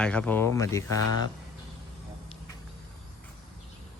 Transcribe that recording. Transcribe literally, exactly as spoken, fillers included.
ครับผมสวัสดีครับ